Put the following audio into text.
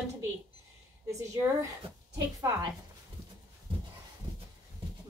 To be. This is your take 5.